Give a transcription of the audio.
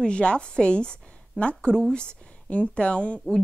Já fez na cruz. Então, o